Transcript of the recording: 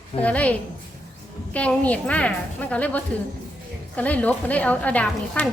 ก็เลย แกงมีดมามันก็เลยบ่ถือ ก็เลยลบก็เลยเอาดาบนี่ฟัน